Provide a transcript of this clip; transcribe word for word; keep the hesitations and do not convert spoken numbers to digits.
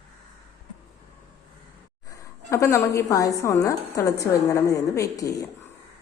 അപ്പം നമുക്ക് ഈ പായസം ഒന്ന് തിളച്ച് വരുന്നിടം വരെ ഒന്ന് വെയിറ്റ് ചെയ്യാം.